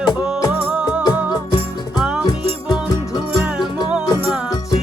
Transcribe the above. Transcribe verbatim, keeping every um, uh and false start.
আমি বন্ধু এমন আছি।